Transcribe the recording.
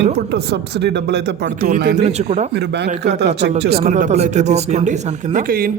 Input subsidy డబ్బులు అయితే పడుతూ ఉన్నాయి. నుంచి కూడా మీరు బ్యాంక్ ఖాతా చెక్ చేసుకుని డబ్బులు అయితే తీసుకోండి. కింద. ఇక.